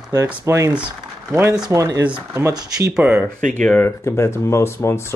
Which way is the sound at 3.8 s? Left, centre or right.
Left.